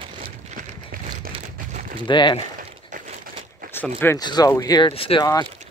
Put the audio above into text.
And then some benches over here to sit on.